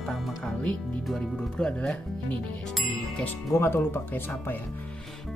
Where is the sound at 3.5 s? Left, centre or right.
Left.